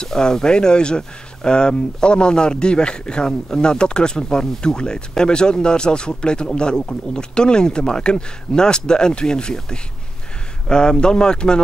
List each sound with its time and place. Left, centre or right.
0.0 s speech: centre